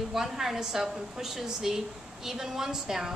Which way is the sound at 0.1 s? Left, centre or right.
Centre.